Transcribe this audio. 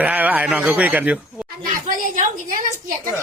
ได้ว่าไอ้น้องก็คุยกันอยู่ ขนาดพ่อยายยงกินยังรังเกียจกัน